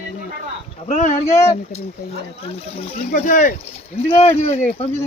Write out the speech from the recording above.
అప్పుడు అడిగే. కనికరించయ్యా, కనికరించయ్యా. ఎందుకు? పంపించ.